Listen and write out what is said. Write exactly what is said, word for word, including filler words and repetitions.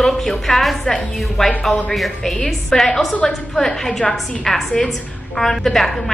Little peel pads that you wipe all over your face. But I also like to put hydroxy acids on the back of my